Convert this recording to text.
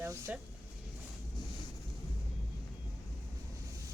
આવશે.